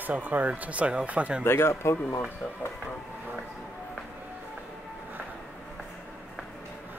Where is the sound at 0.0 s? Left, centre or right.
Right.